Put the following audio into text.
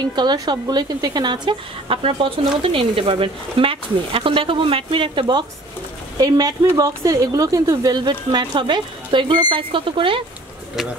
Pink colour সবগুলোই কিন্তু এখানে আছে, আপনার পছন্দ মতো নিয়ে নিতে পারবেন। ম্যাটমি এখন দেখাবো ম্যাটমির একটা বক্স। এই ম্যাটমি বক্সের এগুলো কিন্তু ভেলভেট ম্যাট হবে। তো এগুলোর প্রাইস কত করে?